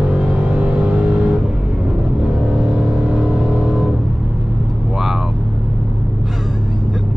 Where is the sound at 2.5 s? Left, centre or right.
Centre.